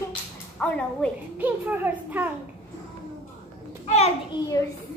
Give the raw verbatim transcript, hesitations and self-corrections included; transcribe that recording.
Oh no, wait. Pink for her tongue. And ears.